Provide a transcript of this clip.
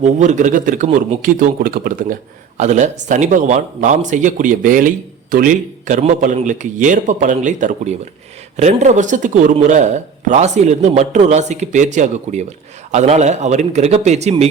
ஒவ்வொரு கிரகத்திற்கும் ஒரு முக்கியத்துவம் கொடுக்கப்படுதுங்க. அதுல சனி பகவான் நாம் செய்யக்கூடிய வேலை, தொழில், கர்ம பலன்களுக்கு ஏற்ப பலன்களை தரக்கூடியவர். 2.5 வருஷத்துக்கு ஒரு முறை ராசியிலிருந்து மற்றொரு ராசிக்கு பயிற்சியாகக்கூடியவர். அதனால அவரின் கிரக பயிற்சி மிக